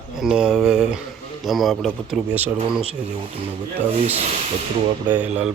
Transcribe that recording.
અને હવે આમાં આપણે પતરું બેસાડવાનું છે, જે હું તમને બતાવીશ. પતરું આપણે લાલ.